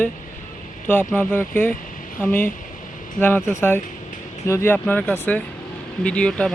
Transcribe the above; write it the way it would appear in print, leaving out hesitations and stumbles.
তো আপনাদেরকে আমি জানাতে চাই, যদি আপনার কাছে ভিডিওটা।